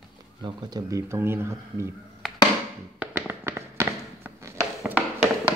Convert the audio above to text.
เราก็จะบีบตรงนี้นะครับบีบ